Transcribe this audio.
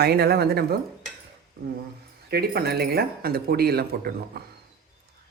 ஃபைனலாக வந்து நம்ம ரெடி பண்ணோம் இல்லைங்களா, அந்த பொடியெல்லாம் போட்டுடணும்.